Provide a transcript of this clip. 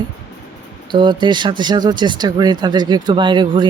তো এর সাথে সাথেও চেষ্টা করি তাদেরকে একটু বাইরে ঘুরিয়ে।